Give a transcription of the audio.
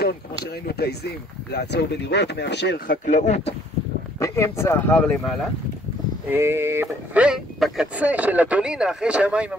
כמו שראינו את העיזים, לעצור ולראות, מאפשר חקלאות באמצע ההר למעלה. ובקצה של הדולינה, אחרי שהמים